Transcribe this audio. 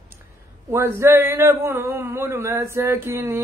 وزينب أم المساكين.